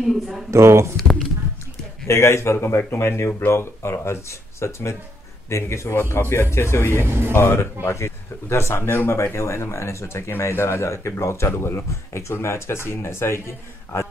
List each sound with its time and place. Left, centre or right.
0.0 s speech: centre
0.5 s speech: right
0.9 s a sound: centre
2.0 s speech: left
6.9 s speech: right
7.3 s speech: left